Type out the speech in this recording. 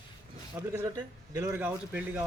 Application అంటే delivery కావచ్చు, పెళ్లి కావచ్చు.